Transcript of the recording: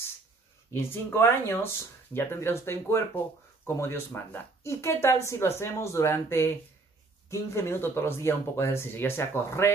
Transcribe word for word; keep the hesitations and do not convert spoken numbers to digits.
Y en cinco años ya tendría usted un cuerpo como Dios manda. ¿Y qué tal si lo hacemos durante quince minutos todos los días un poco de ejercicio? Ya sea correr,